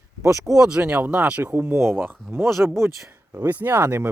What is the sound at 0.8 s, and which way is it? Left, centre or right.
Speech, right.